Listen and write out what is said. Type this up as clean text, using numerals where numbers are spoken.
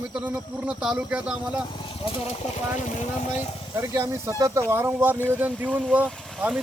मित्रांनो, पूर्ण तालुक्यात आम्हाला असा रस्ता पाहायला मिळणार नाही, कारण की आम्ही सतत वारंवार निवेदन देऊन व आम्ही.